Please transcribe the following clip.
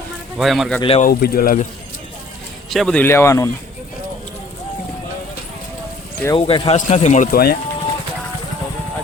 ભાઈ અમારે કાંઈક લેવા ઊભી ગયો લાગે છે. બધું લેવાનું ને એવું કઈ ખાસ નથી મળતું અહીંયા.